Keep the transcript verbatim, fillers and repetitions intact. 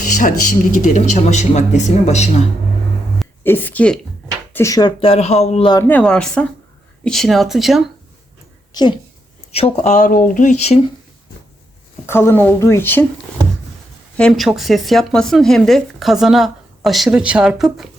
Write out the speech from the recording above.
Hadi şimdi gidelim çamaşır makinesinin başına. Eski tişörtler, havlular ne varsa içine atacağım ki çok ağır olduğu için, kalın olduğu için hem çok ses yapmasın hem de kazana aşırı çarpıp.